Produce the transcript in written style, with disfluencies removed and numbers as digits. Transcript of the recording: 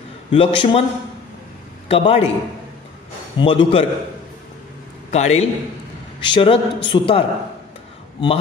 Laxman Kabade, Madhukar Kadel, Sharad Sutar.